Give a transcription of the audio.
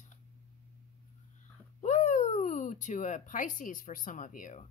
Woo! To a Pisces for some of you.